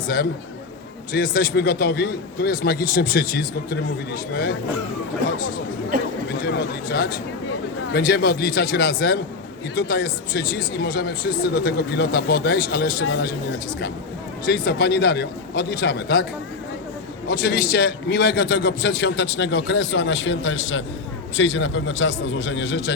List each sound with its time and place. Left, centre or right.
1.1 s a man's voice: left
5.9 s speech: right
6.4 s speech: left
14.4 s speech: left
17.2 s speech: left